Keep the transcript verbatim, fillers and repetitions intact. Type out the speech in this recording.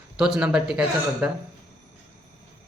तोच नंबर टिकायचा फक्त.